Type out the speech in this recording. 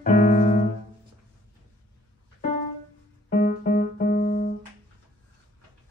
(no speech)